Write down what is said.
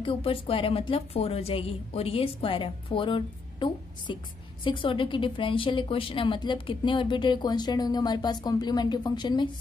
के ऊपर स्क्वायर है मतलब 4 हो जाएगी और ये स्क्वायर है, 4 और 2 6, 6 ऑर्डर की डिफरेंशियल इक्वेशन है, मतलब कितने आर्बिट्रेरी कांस्टेंट होंगे हमारे पास कॉम्प्लीमेंट्री फंक्शन में?